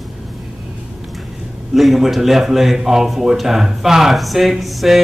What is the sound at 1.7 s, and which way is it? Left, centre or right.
A man's voice, centre.